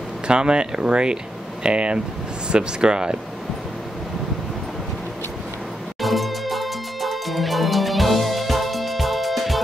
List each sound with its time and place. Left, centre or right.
0.3 s speech: right
5.9 s music: centre